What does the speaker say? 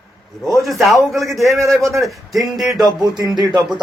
ఈరోజు సేవకులకి దేని మీద అయిపోతుంది? తిండి డబ్బు, తిండి డబ్బు.